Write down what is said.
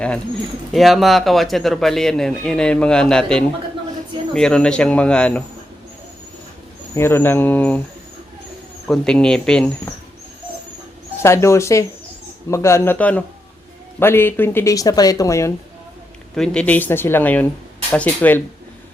Yan. Kaya mga kawatsador, bali yan yung mga natin. Meron na siyang mga ano. Meron ng kunting ngipin. Sa 12, mag-ano na to ano. Bali, 20 days na pala ito ngayon. 20 days na sila ngayon. Kasi 12.